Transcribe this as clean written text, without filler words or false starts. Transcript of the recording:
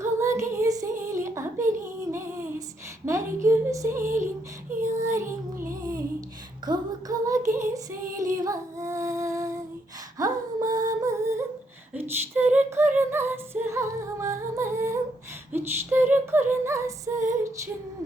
Kola gezeli haberin esmer güzelim yarimle kol kola gezeli vay. Hamamın üçtür kurnası, hamamın üçtür kurnası, üçünde.